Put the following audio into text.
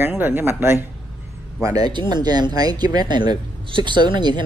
Gắn lên cái mạch đây. Và để chứng minh cho em thấy chip red này là xuất xứ nó như thế.